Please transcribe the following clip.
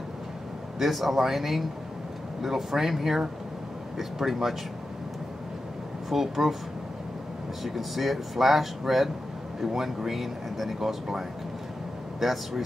This aligning little frame here is pretty much foolproof. As you can see, it flashed red, it went green, and then it goes blank. That's